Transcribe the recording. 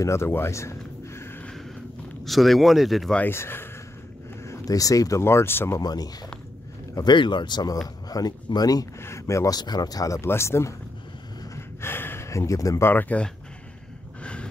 Otherwise. So they wanted advice. They saved a large sum of money, a very large sum of money. May Allah subhanahu wa ta'ala bless them and give them barakah.